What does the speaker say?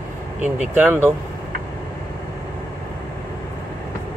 Indicando.